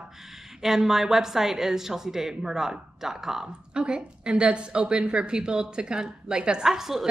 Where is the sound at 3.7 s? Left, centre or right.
Right.